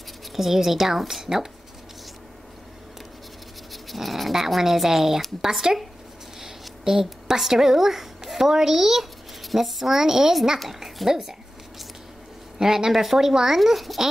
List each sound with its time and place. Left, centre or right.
0.3 s speech: centre
3.7 s dog: centre
4.6 s speech: centre
6.8 s a woman's voice: centre
12.5 s speech: right
12.9 s speech: centre
13.6 s a child's voice: centre